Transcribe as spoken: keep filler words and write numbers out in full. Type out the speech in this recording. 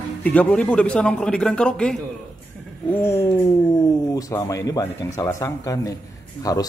tiga puluh ribu udah bisa nongkrong di Grand Karaoke? Betul. Uh, selama ini banyak yang salah sangka nih. Harus